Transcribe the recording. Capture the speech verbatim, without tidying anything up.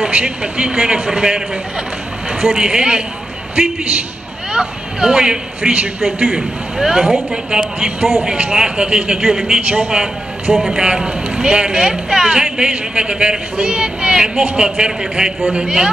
Ook sympathie kunnen verwerven voor die hele typisch mooie Friese cultuur. We hopen dat die poging slaagt. Dat is natuurlijk niet zomaar voor elkaar. Maar uh, we zijn bezig met een werkgroep. En mocht dat werkelijkheid worden, dan